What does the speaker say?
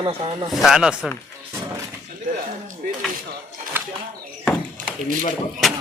Fan వస్తుంది.